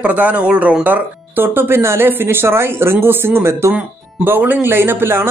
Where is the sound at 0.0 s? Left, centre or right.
Right.